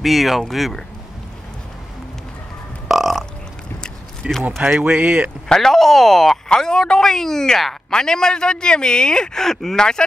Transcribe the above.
Big old goober. You want to pay with it? Hello, how you doing? My name is Jimmy. Nice.